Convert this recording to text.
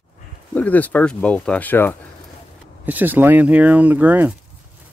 Look at this first bolt I shot. It's just laying here on the ground.